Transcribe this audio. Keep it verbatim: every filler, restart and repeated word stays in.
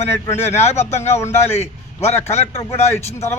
అనేటువంటిది న్యాయబద్ధంగా ఉండాలి. వారి కలెక్టర్ కూడా ఇచ్చిన తర్వాత.